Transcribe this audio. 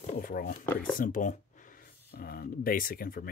Overall, pretty simple. Basic information.